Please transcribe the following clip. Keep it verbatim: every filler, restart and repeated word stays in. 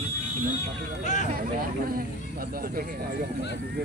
Cuman sepatu.